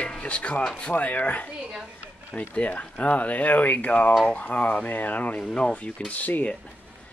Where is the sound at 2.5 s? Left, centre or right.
Left.